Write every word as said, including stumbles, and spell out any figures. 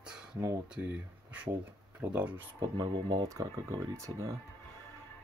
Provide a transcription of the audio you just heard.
Ну вот и пошел в продажу из-под моего молотка, как говорится, да.